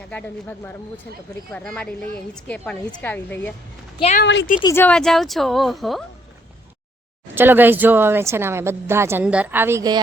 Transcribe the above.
Garden વિભાગમાં રમવું છે ને, તો ઘડીક વાર રમાડી લઈએ, હિંચકે પણ હિંચકાવી લઈએ. ક્યાં વળી તીતી જોવા જાવ છો? ઓહો, ચલો ગઈસ, જો હવે છે ને અમે બધા જ અંદર આવી ગયા.